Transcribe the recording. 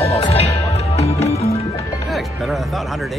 Almost a good one. Yeah, it's better than I thought. 180.